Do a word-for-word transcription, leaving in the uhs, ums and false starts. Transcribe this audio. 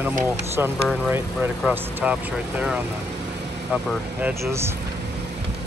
Minimal sunburn right, right across the tops right there on the upper edges.